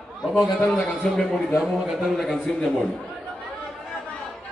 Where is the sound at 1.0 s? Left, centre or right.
Centre.